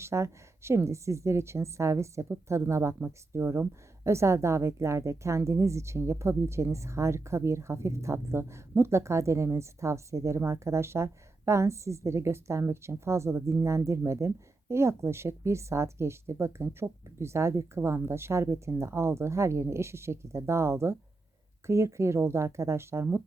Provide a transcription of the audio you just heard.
Şimdi sizler için servis yapıp tadına bakmak istiyorum. Özel davetlerde kendiniz için yapabileceğiniz harika bir hafif tatlı, mutlaka denemenizi tavsiye ederim arkadaşlar. Ben sizlere göstermek için fazla da dinlendirmedim. Ve yaklaşık bir saat geçti. Bakın çok güzel bir kıvamda şerbetini de aldı. Her yerine eşit şekilde dağıldı. Kıyır kıyır oldu arkadaşlar.